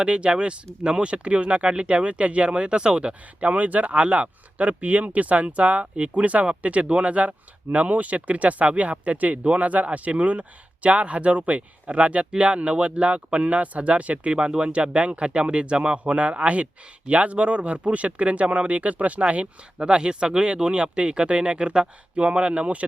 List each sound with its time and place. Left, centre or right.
0.0 s speech: right
14.3 s speech: right
19.8 s speech: right